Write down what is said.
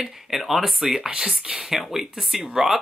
And honestly, I just can't wait to see Rob.